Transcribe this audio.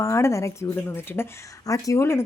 നേരം ക്യൂവിൽ നിന്നിട്ടുണ്ട്. ആ ക്യൂവിൽ.